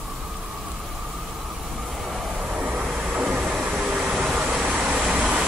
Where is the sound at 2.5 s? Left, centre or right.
Right.